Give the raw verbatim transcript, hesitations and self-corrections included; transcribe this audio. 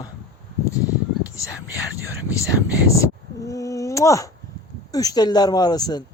Gizemli yer diyorum, gizemli. Muah! Üç Deliler Mağarası.